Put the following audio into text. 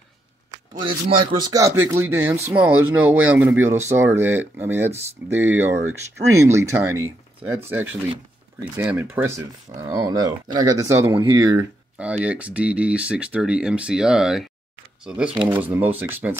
But it's microscopically damn small. There's no way I'm going to be able to solder that. I mean, they are extremely tiny. So that's actually pretty damn impressive. I don't know. Then I got this other one here, IXDD 630 MCI. So this one was the most expensive.